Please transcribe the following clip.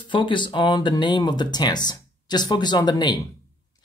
Focus on the name of the tense. Just focus on the name.